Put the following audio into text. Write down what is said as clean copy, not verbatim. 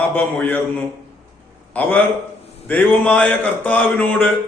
കലാപമുയർന്നു. അവർ ദൈവമായ കർത്താവിനോട്